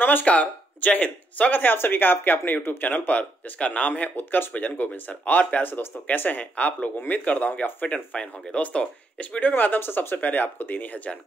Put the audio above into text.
नमस्कार, जय हिंद। स्वागत है आप सभी का आपके अपने YouTube channel पर, जिसका नाम है उत्कर्ष विजन गोविंद सर। और प्यार से दोस्तों, कैसे हैं आप लोग? उम्मीद करता हूं कि आप fit and fine होंगे। दोस्तों, इस वीडियो के माध्यम से सबसे पहले आपको देनी है जानकारी।